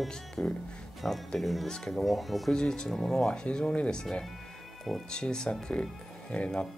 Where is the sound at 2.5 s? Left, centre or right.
Centre.